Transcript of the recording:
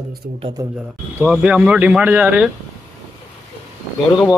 दोस्तों, उठाता हूँ जरा। तो अभी हम लोग डीमार्ट जा रहे हैं। गौरव को।